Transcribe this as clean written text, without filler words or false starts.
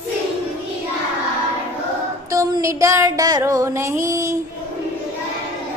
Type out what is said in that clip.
तुम निडर डरो नहीं।